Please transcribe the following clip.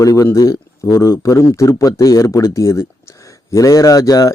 வெளிவந்து ஒரு பெரும் திருப்பத்தை ஏற்படுத்தியது. இளையராஜா.